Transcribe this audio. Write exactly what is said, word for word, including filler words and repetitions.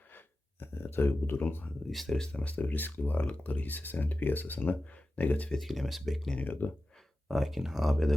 E, tabii bu durum ister istemez tabii riskli varlıkları, hisse senedi piyasasını negatif etkilemesi bekleniyordu. Lakin A B D.